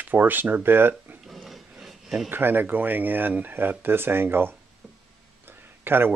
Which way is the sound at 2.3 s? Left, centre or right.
Right.